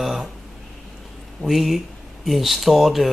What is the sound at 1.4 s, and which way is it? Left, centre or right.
Speech, centre.